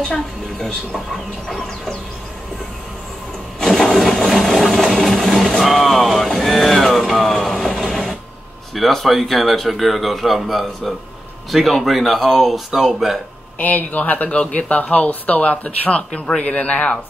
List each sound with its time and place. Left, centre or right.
0.1 s a woman's voice: centre
1.5 s speech: centre
3.5 s a sound: centre
5.6 s vehicle: centre
8.7 s speech: centre
13.6 s speech: left
16.1 s a man's voice: left
16.5 s speech: left